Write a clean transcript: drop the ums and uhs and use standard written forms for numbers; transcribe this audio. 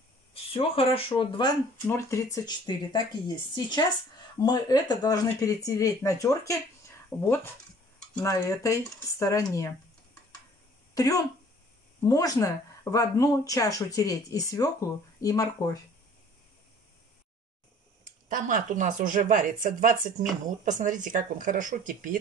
Все хорошо, 2,034, так и есть. Сейчас мы это должны перетереть на терке вот на этой стороне. Трем. Можно в одну чашу тереть и свеклу, и морковь. Томат у нас уже варится 20 минут. Посмотрите, как он хорошо кипит.